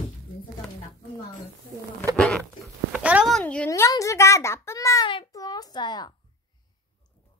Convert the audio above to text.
윤서정이 나쁜 마음을 품고. 여러분, 윤영주가 나쁜 마음을 품었어요.